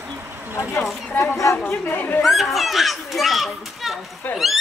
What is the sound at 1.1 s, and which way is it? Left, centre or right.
Speech, left.